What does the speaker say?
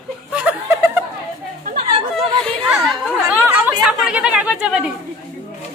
আমাক চাপৰ কেইটাক আগত যাবা দি।